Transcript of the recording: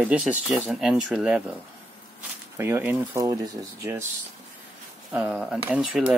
This is just an entry level. For your info, this is just an entry level.